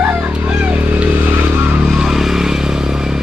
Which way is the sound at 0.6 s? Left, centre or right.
Right.